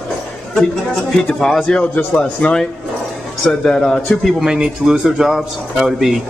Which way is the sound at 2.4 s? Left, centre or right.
Left.